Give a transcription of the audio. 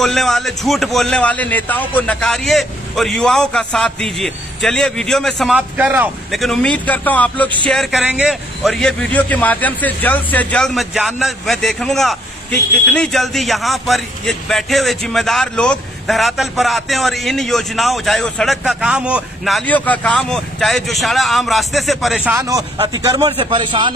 बोलने वाले, झूठ बोलने वाले नेताओं को नकारिए और युवाओं का साथ दीजिए। चलिए वीडियो में समाप्त कर रहा हूं, लेकिन उम्मीद करता हूं आप लोग शेयर करेंगे और ये वीडियो के माध्यम से जल्द से जल्द मैं देखूंगा कि कितनी जल्दी यहाँ पर ये बैठे हुए जिम्मेदार लोग धरातल पर आते हैं और इन योजनाओं, चाहे वो सड़क का काम हो, नालियों का काम हो, चाहे जोशियाड़ा आम रास्ते से परेशान हो, अतिक्रमण से परेशान।